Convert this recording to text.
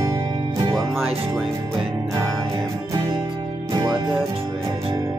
You are my strength when I am weak. You are the treasure.